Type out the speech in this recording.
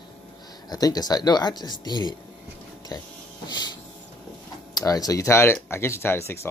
I think that's how. No, I just did it. Okay. All right, so you tied it. I guess you tied it 6.